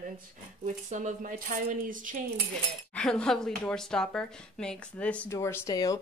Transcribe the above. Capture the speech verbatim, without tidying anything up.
With some of my Taiwanese chains in it. Our lovely door stopper makes this door stay open.